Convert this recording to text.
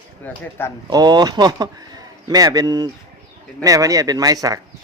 เปลือกไส้ตัน โอ้ แม่เป็น แม่พะเนียดเป็นไม้สัก